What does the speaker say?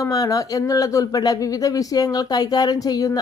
എന്നുള്ളതുൾപ്പെടെ വിവിധ വിഷയങ്ങൾ കൈകാര്യം ചെയ്യുന്ന.